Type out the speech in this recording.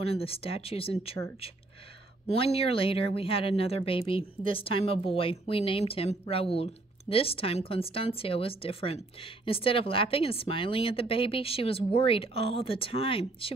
One of the statues in church. 1 year later, we had another baby, this time a boy. We named him Raul. This time, Constancia was different. Instead of laughing and smiling at the baby, she was worried all the time. She